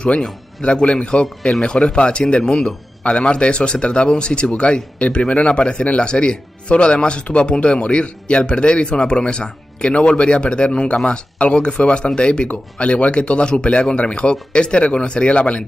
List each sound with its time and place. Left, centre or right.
0.2 s a man's voice: left